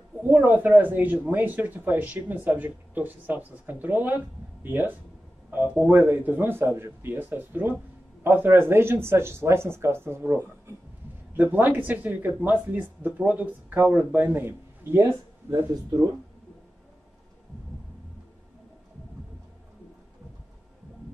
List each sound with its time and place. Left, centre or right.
0.2 s speech: right